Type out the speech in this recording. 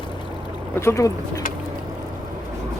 아, 저쪽은.